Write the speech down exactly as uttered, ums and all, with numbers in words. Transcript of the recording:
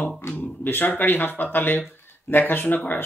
বেসরকারি হাসপাতালে দেখাশোনা করার।